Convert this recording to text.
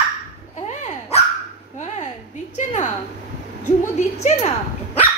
হ্যাঁ হ্যাঁ, দিচ্ছে না, ঝুমু দিচ্ছে না।